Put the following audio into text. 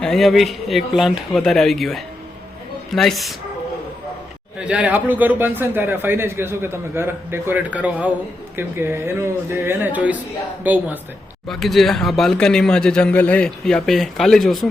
અહીંયા બી એક પ્લાન્ટ વધારે આવી ગયો છે. નાઇસ. જ્યારે આપણું ઘર બનશે ને ત્યારે ફઈને જ કહેશું કે તમે ઘર ડેકોરેટ કરો આવો, કેમ કે એનું જે એને ચોઈસ બહુ મસ્ત છે. બાકી જે આ બાલ્કનીમાં જે જંગલ છે એ આપણે કાલે જોશું.